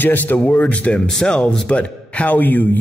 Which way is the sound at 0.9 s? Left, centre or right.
Centre.